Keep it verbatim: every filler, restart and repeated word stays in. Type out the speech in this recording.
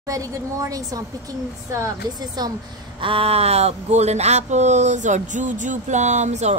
Very good morning. So I'm picking some, this is some uh, golden apples or juju plums or